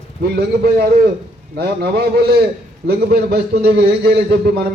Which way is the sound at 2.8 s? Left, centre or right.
Right.